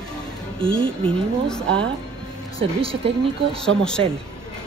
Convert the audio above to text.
Y vinimos a Servicio Técnico Somos Él.